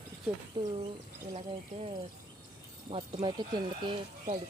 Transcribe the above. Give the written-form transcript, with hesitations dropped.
చెట్టు ఇలాగైతే మొత్తం అయితే కిందకి పడి.